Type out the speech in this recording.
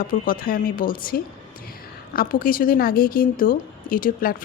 আপুর কথাই আমি বলছি। আপু কিছুদিন আগেই কিন্তু ইউটিউব প্ল্যাটফর্ম।